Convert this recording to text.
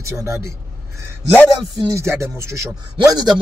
On that day. Let them finish their demonstration. When the